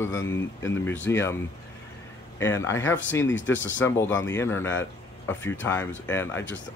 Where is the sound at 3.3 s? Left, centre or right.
Left.